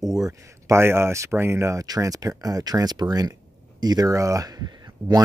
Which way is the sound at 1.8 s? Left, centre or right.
Right.